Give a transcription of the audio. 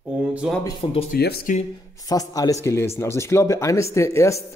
Und so habe ich von Dostojewski fast alles gelesen. Also ich glaube, eines der